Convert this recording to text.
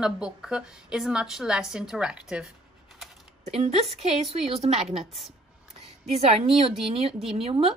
A book is much less interactive. In this case, we used magnets. These are neodymium.